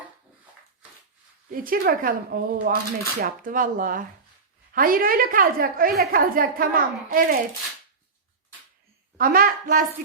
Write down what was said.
Geçir bakalım. Oo, Ahmet yaptı vallahi. Hayır, öyle kalacak, öyle kalacak. Tamam. Evet. Ama lastik.